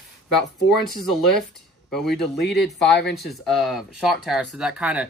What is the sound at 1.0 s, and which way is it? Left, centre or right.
Speech, centre.